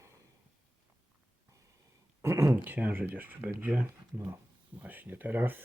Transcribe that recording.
Księżyc jeszcze będzie. No właśnie teraz.